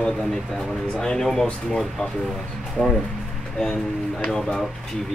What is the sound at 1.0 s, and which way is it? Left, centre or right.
Speech, centre.